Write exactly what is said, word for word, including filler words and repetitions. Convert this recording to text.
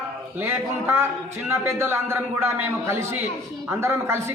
లేకుండా చిన్న పెద్దలు అందరం కూడా మేము కలిసి అందరం కలిసి.